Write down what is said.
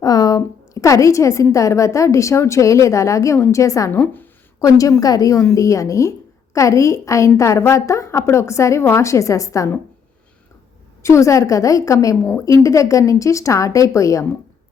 Curry చేసిన తర్వాత dish out చేయలేదు, అలాగే ఉంచేసాను. కొంచెం కర్రీ ఉంది అని. కర్రీ అయిన తర్వాత అప్పుడు ఒకసారి వాష్ చేసేస్తాను. చూసారు కదా, ఇక మేము ఇంటి దగ్గర నుంచి స్టార్ట్ అయిపోయాము.